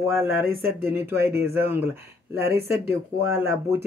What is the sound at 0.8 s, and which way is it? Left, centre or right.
Speech, centre.